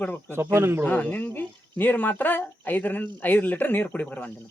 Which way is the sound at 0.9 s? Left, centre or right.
Centre.